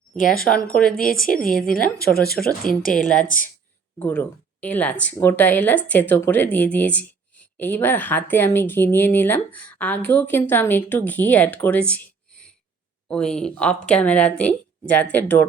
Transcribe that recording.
Gas on করে দিয়েছি, দিয়ে দিলাম ছোট ছোট তিনটে এলাচ গুঁড়ো, এলাচ, গোটা এলাচ থেতো করে দিয়ে দিয়েছি। এইবার হাতে আমি ঘি নিয়ে নিলাম। আগেও কিন্তু আমি একটু ঘি অ্যাড করেছি ওই অফ ক্যামেরাতেই, যাতে ডো.